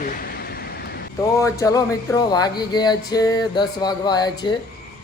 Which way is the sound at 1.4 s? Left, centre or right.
Centre.